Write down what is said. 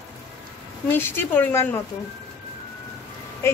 মিষ্টি পরিমাণ মতো। এই।